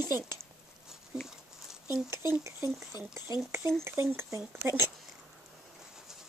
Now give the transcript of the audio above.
Think. Think, think, think, think, think, think, think, think, think.